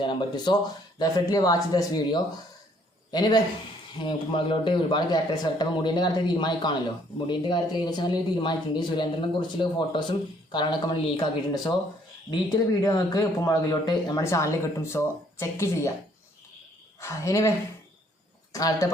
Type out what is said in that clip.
തരാൻ പറ്റും. So definitely watch this video. Anyway, ഉപ്പുമുളകിലോട്ട് ഒരുപാട് ക്യാരക്ടേഴ്സ് വരട്ടെ. അപ്പോൾ മുടിയന്റെ കാര്യത്തിൽ തീരുമാനിക്കുകയാണല്ലോ. മുടിയന്റെ കാര്യത്തിൽ ഏകദേശം നല്ലൊരു തീരുമാനിച്ചിട്ടുണ്ട്. സുരേന്ദ്രനെ കുറിച്ചുള്ള ഫോട്ടോസും കാര്യങ്ങളൊക്കെ നമ്മൾ ലീക്ക് ആക്കിയിട്ടുണ്ട്. So detail video നിങ്ങൾക്ക് ഉപ്പുമുളകിലോട്ട് നമ്മുടെ ചാനലിൽ കിട്ടും. സോ ചെക്ക് ചെയ്യാം. എനിവേ, അടുത്ത.